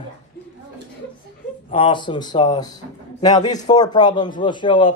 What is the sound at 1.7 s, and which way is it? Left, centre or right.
A man's voice, centre.